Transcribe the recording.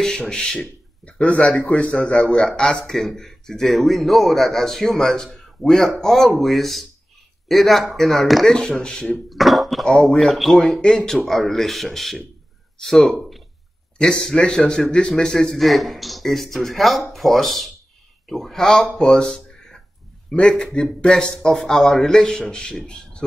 Relationship? Those are the questions that we are asking today. We know that as humans, we are always either in a relationship or we are going into a relationship. So this message today is to help us make the best of our relationships. So